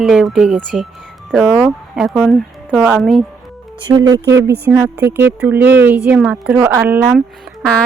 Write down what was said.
উঠে গেছে। তো এখন তো আমি ছেলেকে বিছানার থেকে তুলে এই যে মাত্র আনলাম। আর।